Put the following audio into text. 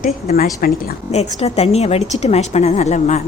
இதை மேஷ் பண்ணிக்கலாம். இந்த எக்ஸ்ட்ரா தண்ணியை வடிச்சிட்டு மேஷ் பண்ணால் நல்லா.